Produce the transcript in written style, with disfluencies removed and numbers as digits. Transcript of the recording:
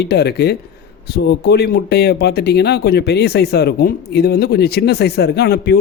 வெயிட்டாக இருக்குது. ஸோ கோழி முட்டையை பார்த்துட்டிங்கன்னா கொஞ்சம் பெரிய சைஸாக இருக்கும். இது வந்து கொஞ்சம் சின்ன சைஸாக இருக்குது. ஆனால் பியூர்.